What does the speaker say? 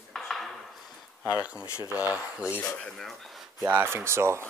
I reckon we should leave. Start heading out? Yeah, I think so.